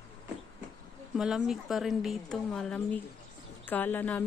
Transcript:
Malamig pa rin dito, malamig. Kala namin.